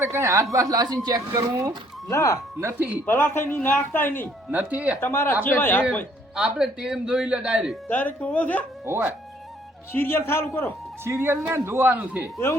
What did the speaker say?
કઈ હાથ બાથ લાસીને ચેક કરવું? ના. નથી. ભલા થઈ નહીં, નાખતાય નહીં. નથી. તમારા જેવાય હાથ હોય. આપણે ટીમ જોઈ લે ડાયરેક્ટ. ડાયરેક્ટ જોવો છે. હોય. સિરિયલ ચાલુ કરો. સિરિયલ ને જોવાનું છે. એવું.